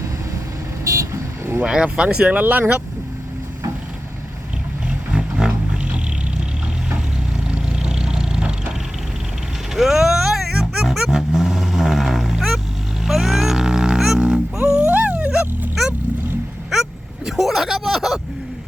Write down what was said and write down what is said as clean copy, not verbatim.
มาครับฟังเสียงลั่นๆครับ เอ้ยอึบอึบอึบ อึบอึบอึบโอ้ยอึบอึบ อึบอยู่แล้วครับผม